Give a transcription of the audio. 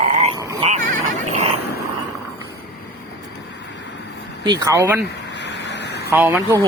นี่เขามัน เขามันคือ